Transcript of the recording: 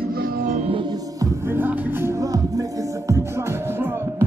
Love niggas, and how could you love niggas if you tryna rub?